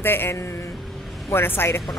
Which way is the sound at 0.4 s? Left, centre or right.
Left.